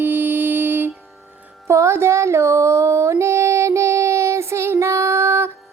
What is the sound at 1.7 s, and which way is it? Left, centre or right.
Music, right.